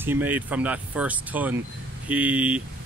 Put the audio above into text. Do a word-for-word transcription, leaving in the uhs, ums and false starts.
He made from that first ton, he